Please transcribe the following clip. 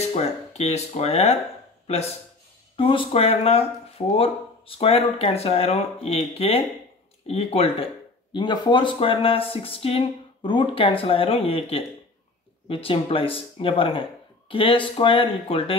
Square, k square plus 2 ஸ்கொயர்னா 4, square root cancel ஆயிரும், AK equal to இங்கே 4 ஸ்கொயர்னா 16, root cancel ஆயிரும், AK, which implies இங்கே பாருங்கள், K square equal to.